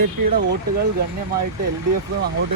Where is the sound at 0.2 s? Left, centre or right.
Right.